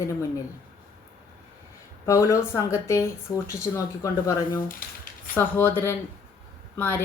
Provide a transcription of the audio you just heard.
മുന്നിൽ. പൗലോസ് സംഘത്തെ സൂക്ഷിച്ചു നോക്കിക്കൊണ്ട് പറഞ്ഞു, സഹോദരന്മാരെ.